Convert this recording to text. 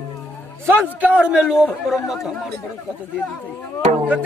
संस्कार में लोभ ब्रह्मत हमार बरकत दे दीते।